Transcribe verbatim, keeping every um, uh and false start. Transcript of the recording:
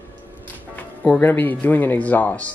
We're gonna be doing an exhaust.